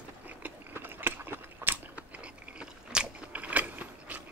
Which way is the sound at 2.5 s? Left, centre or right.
Centre.